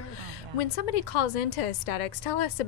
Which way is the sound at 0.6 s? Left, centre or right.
Left.